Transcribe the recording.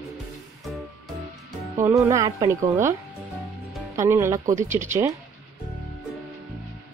ஒன்று ஒன்று ஆட் பண்ணிக்கோங்க. தண்ணி நல்லா கொதிச்சிடுச்சு.